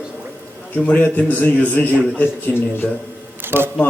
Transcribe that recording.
Cumhuriyetimizin 100. Yıl etkinliğinde Fatma